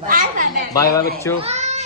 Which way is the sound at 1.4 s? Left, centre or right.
Centre.